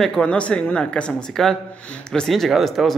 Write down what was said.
Me conoce en una casa musical, recién llegado a Estados